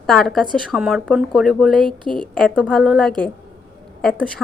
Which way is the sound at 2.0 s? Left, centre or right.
Right.